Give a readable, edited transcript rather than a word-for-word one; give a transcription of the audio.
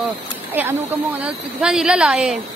Ai anu ka mong na tikhan i la la e.